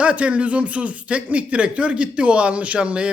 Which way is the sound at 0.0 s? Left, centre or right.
Right.